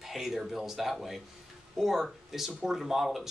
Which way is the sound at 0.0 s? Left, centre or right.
Centre.